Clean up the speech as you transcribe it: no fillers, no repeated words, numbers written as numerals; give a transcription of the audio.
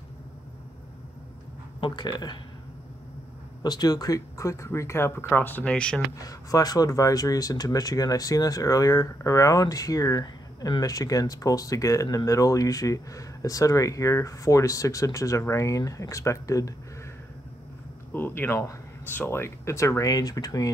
Okay. Let's do a quick recap across the nation. Flash flood advisories into Michigan. I seen this earlier. Around here in Michigan, it's supposed to get in the middle. Usually, it said right here, 4 to 6 inches of rain expected. You know, so like it's a range between.